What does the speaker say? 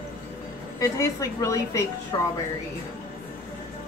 It tastes like really fake strawberry.